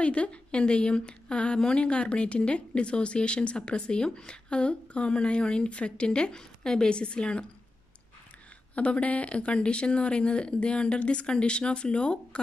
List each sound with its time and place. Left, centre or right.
0.0 s a woman's voice: left
8.7 s a woman's voice: left